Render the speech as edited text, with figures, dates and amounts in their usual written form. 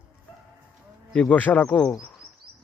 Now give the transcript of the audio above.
ఈ గోశాలకు.